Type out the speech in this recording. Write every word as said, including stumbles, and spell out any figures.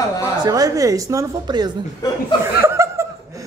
Você vai ver, isso nós não for preso, né?